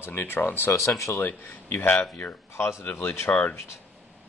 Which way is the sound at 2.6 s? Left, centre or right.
Left.